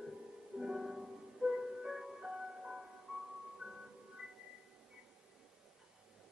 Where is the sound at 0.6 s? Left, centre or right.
Centre.